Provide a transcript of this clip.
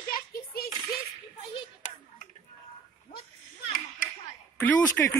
Ребятки все здесь, не поедет она. Вот мама какая. Клюшкой.